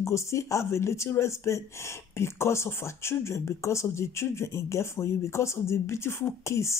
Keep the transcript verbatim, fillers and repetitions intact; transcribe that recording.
Go still have a little respect because of her children, because of the children e get for you, because of the beautiful kiss.